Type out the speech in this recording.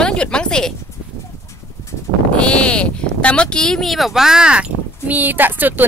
ต้องหยุดมั่งสิ นี่ แต่เมื่อกี้มีแบบว่า มีจุด